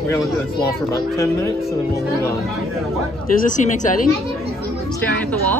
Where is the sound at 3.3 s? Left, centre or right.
Left.